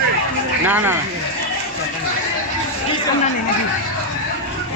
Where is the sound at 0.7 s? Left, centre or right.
Centre.